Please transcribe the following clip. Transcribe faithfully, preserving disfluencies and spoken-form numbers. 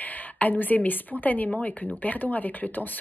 à nous aimer spontanément et que nous perdons avec le temps.